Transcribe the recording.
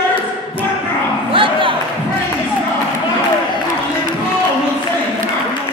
But God. Praise God. I believe Paul would say,